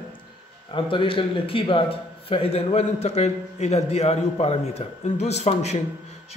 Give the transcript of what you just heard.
عن طريق ال keypad. فإذا وين ننتقل؟ إلى ال DRU parameter، ندوس function.